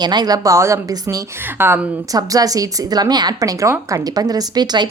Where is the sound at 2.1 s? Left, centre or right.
Right.